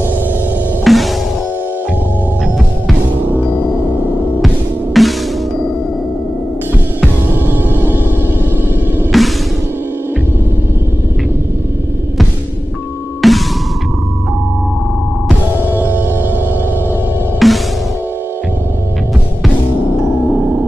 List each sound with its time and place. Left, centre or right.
0.8 s music: centre
3.3 s music: left
5.0 s music: centre
7.4 s music: right
9.1 s music: centre
13.2 s music: centre
15.7 s music: right
17.4 s music: centre